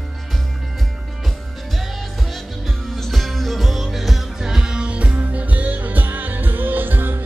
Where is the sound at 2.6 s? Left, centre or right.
Centre.